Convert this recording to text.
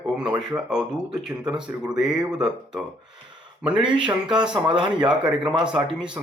ओम नमः शिवाय. अवधूत चिंतन श्री गुरुदेव दत्त. मंडळी, शंका समाधान या कार्यक्रमासाठी मी.